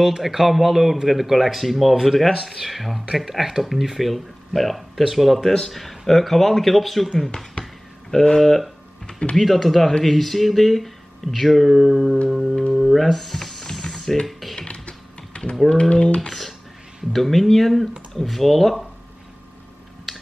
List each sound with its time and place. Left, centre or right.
0.2 s speech: centre
7.6 s a sound: centre
9.0 s typing: left
9.4 s speech: centre
12.7 s music: centre
13.0 s a sound: centre
14.7 s typing: left
15.7 s speech: centre
16.2 s speech: centre
20.1 s a sound: centre